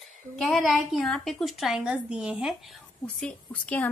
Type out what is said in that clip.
कह रहा है कि यहाँ पे कुछ ट्राइंगल्स दिए हैं, उसके हम।